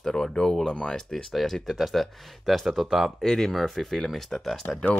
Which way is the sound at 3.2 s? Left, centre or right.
Centre.